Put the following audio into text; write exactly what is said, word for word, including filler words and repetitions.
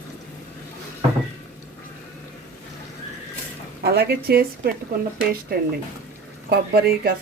అలాగే చేసి పెట్టుకున్న పేస్ట్ అండి, కొబ్బరి గస.